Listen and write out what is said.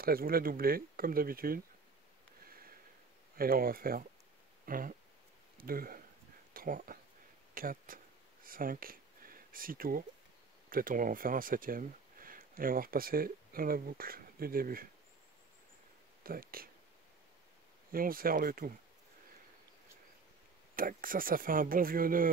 13, vous la doublez, comme d'habitude. Et là, on va faire 1, 2, 3, 4, 5, 6 tours. Peut-être on va en faire un septième. Et on va repasser dans la boucle du début. Tac. Et on serre le tout. Tac, ça fait un bon vieux nœud.